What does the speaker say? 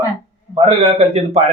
ಹೊರಗ ಕಲ್ತಿದ್.